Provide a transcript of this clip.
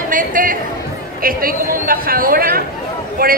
Estoy como embajadora por el